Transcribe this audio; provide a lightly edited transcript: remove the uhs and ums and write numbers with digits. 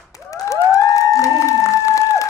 네.